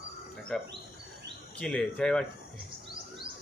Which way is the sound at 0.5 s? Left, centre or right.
Centre.